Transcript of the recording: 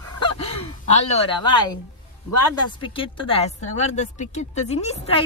Allora, vai. Guarda specchietto destra, guarda specchietto sinistra.